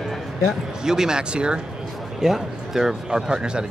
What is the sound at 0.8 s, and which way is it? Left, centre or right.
Speech, right.